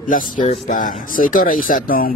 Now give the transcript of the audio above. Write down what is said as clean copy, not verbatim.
Last year pa. So ikaw ra isa tong.